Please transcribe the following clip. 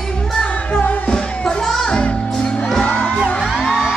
มากไปขอโทษที่หลอก